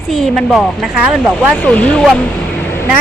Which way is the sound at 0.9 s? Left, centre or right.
Centre.